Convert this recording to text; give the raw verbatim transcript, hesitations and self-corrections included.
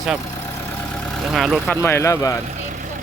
ครับ ต้องหารถคันใหม่แล้วบาด